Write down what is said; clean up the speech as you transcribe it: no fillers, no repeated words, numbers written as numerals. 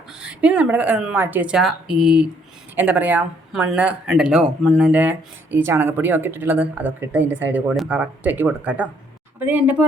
പിന്നെ നമ്മുടെ മാറ്റി വെച്ച ഈ എന്താ പറയുക മണ്ണ് ഉണ്ടല്ലോ, മണ്ണിന്റെ ഈ ചാണകപ്പൊടിയൊക്കെ ഇട്ടിട്ടുള്ളത്, അതൊക്കെ ഇട്ട് അതിന്റെ സൈഡിൽ കൂടെ കറക്റ്റാക്കി കൊടുക്കാം കേട്ടോ. അപ്പോൾ എന്റെ.